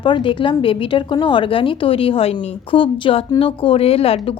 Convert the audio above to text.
তারপর দেখলাম বেবিটার কোনো অর্গানই তৈরি হয়নি। খুব যত্ন করে লাড্ডু।